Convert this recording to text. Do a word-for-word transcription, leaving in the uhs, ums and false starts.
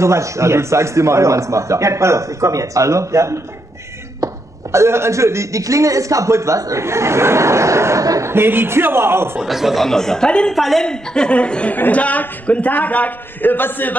Sowas Ja, du zeigst dir mal, wie man es macht, ja. Ja, pass auf, ich komme jetzt. Also? Ja. Also, Entschuldigung, die, die Klingel ist kaputt, was? Nee, die Tür war auf. Oh, das ist was anderes, ja. Palim, Palim. Guten Tag. Guten Tag. Guten Tag. Äh, was, äh,